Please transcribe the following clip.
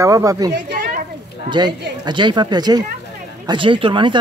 Acabó, papi. Jay, a Jay, papi, a Jay. A Jay, tu hermanita.